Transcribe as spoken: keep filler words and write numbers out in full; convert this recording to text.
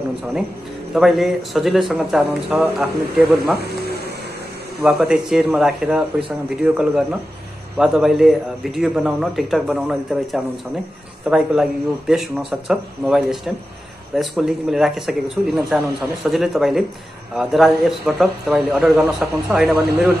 गर्नुहुन्छ भने तपाईँले सजिलैसँग चाहनुहुन्छ आफ्नो टेबलमा वा कतै चेयरमा राखेर कोहीसँग भिडियो कल गर्न वा तपाईँले भिडियो बनाउन, टिकटक बनाउन यदि तपाईँ चाहनुहुन्छ भने तपाईँको लागि यो बेस्ट हुनसक्छ मोबाइल स्ट्यान्ड। र यसको लिङ्क मैले राखिसकेको छु, लिन चाहनुहुन्छ भने सजिलै तपाईँले दराज एप्सबाट तपाईँले अर्डर गर्न सक्नुहुन्छ। होइन भने मेरो।